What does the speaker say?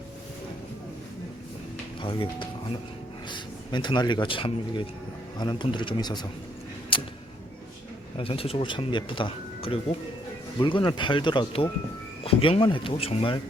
아, 이게 멘트 난리가 참 이게 아는 분들이 좀 있어서 전체적으로 참 예쁘다. 그리고 물건을 팔더라도 구경만 해도 정말.